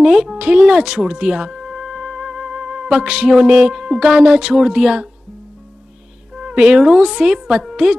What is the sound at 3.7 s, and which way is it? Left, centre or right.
Speech, centre.